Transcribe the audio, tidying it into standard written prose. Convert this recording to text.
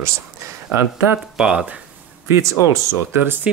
And that part fits also. There is